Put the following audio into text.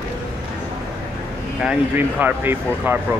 Can your dream car pay for car program?